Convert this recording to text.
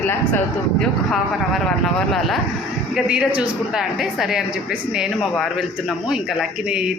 Relax అవుతూ ఉంది ఒక half an hour 1 అవర్లో అలా. ఇంకా ధీర చూసుకుంటా అంటే సరే అని చెప్పేసి నేను మా వారు వెళ్తున్నాము. ఇంకా లక్కీని.